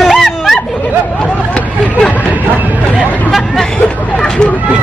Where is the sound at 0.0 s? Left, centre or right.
Centre.